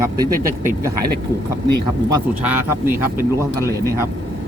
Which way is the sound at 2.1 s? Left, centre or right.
Centre.